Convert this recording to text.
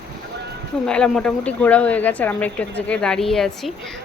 তো মেলা মোটামুটি ঘোরা হয়ে গেছে, আর আমরা একটু এক জায়গায় দাঁড়িয়ে আছি।